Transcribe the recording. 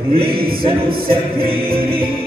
Lice mu se krivi.